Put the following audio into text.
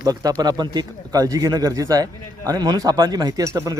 बघता पण आपण ती काळजी घेणं गरजेचं आहे आणि म्हणून सापांची माहिती असणं पण.